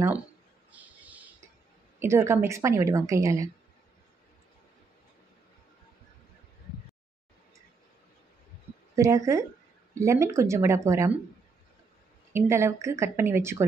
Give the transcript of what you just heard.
இது ஒருக்கா மிக்ஸ் பண்ணி விடுவோம் கையால். பிறகு லெமன் கொஞ்சம் விட போகிறோம். இந்த அளவுக்கு கட் பண்ணி வச்சுக்கொள்ளும்.